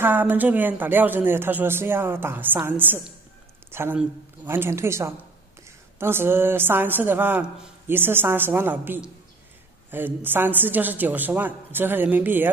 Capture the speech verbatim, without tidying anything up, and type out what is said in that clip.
他们这边打吊针呢，他说是要打三次才能完全退烧。当时三次的话，一次三十万老币，呃，三次就是九十万，折合人民币也要。